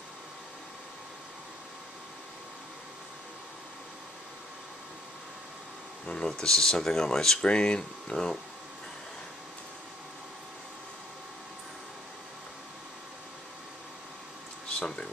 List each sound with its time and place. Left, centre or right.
6.0 s speech: centre
14.8 s speech: left